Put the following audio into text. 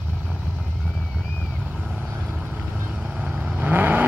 (no speech)